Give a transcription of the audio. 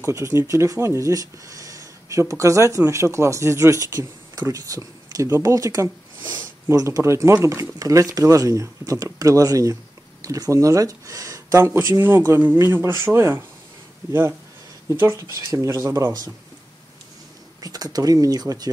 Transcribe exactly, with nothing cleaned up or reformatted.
То есть не в телефоне, здесь все показательно, все классно. Здесь джойстики крутятся. Такие два болтика. Можно управлять, можно управлять приложение. Вот на приложение. Телефон нажать. Там очень много, меню большое. Я не то чтобы совсем не разобрался. Просто как-то времени не хватило.